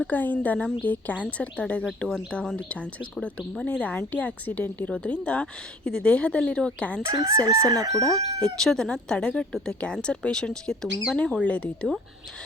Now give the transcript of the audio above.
ಕುಂಬಳಕಾಯಿಯಿಂದ ನಮಗೆ ಕ್ಯಾನ್ಸರ್ ತಡೆಗಟ್ಟುವಂಥ ಒಂದು ಚಾನ್ಸಸ್ ಕೂಡ ತುಂಬಾ ಇದೆ. ಆ್ಯಂಟಿ ಆಕ್ಸಿಡೆಂಟ್ ಇರೋದ್ರಿಂದ ಇದು ದೇಹದಲ್ಲಿರುವ ಕ್ಯಾನ್ಸರ್ ಸೆಲ್ಸನ್ನು ಕೂಡ ಹೆಚ್ಚೋದನ್ನು ತಡೆಗಟ್ಟುತ್ತೆ. ಕ್ಯಾನ್ಸರ್ ಪೇಷಂಟ್ಸ್ಗೆ ತುಂಬಾ ಒಳ್ಳೆಯದು ಇದು.